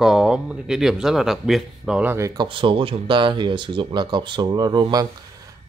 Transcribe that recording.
Có những cái điểm rất là đặc biệt, đó là cái cọc số của chúng ta thì sử dụng là cọc số là Roman.